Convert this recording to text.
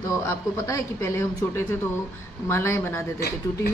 तो आपको पता है कि पहले हम छोटे थे तो मालाएं बना देते थे, टूटी।